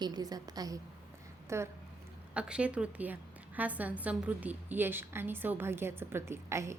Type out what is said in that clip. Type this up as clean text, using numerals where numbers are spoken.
केली जात आहे. तर अक्षय तृतीया हा सण समृद्धी, यश आणि सौभाग्याचं प्रतीक आहे.